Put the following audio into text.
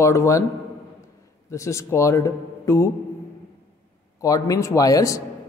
Cord 1, this is cord 2. Cord means wires.